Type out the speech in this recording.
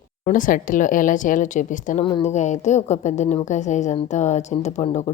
ఇప్పుడు సట్టెలో ఎలా చేయాలో చూపిస్తాను. ముందుగా అయితే ఒక పెద్ద నిమ్మకాయ సైజ్ అంతా చింతపండు.